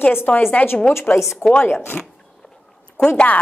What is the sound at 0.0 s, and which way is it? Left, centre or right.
A woman's voice, left.